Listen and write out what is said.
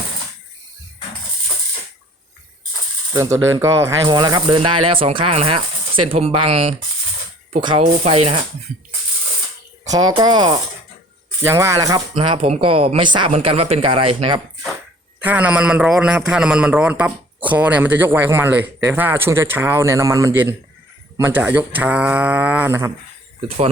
เรื่องตัวเดินก็หายห่วงแล้วครับ เดินได้แล้วสองข้างนะฮะเส้นผมบัง ภูเขาไฟนะฮะ คอก็ ยังว่าแหละครับนะฮะผมก็ไม่ทราบเหมือนกันว่าเป็นอะไรนะครับ ถ้าน้ำมันมันร้อนนะครับ ถ้าน้ำมันมันร้อนปั๊บคอเนี่ยมันจะยกไวของมันเลย แต่ถ้าช่วงเช้าๆเนี่ยน้ำมันมันเย็น มันจะยกช้านะครับโดยเฉพาะ